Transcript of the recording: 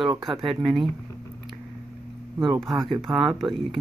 Little Cuphead Mini, little pocket pop, but you can